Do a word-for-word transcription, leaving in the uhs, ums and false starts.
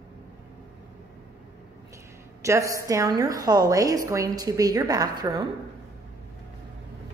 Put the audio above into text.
Just down your hallway is going to be your bathroom.